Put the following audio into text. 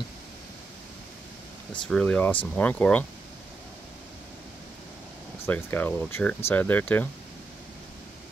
This really awesome horn coral. Looks like it's got a little chert inside there too.